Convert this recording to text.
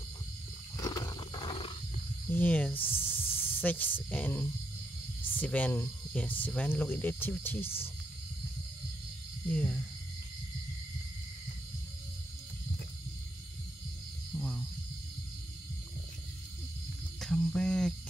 Yes, 6 and 7. Yes, 7. Look at the activities. Yeah. Wow. Come back.